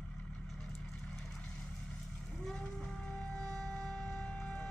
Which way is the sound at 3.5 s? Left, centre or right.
Centre.